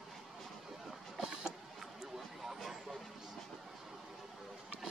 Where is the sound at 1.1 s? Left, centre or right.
Centre.